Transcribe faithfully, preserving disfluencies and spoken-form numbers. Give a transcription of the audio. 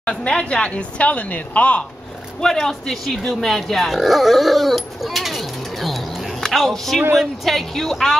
Magi is telling it all. What else did she do, Magi? Oh, she wouldn't take you out.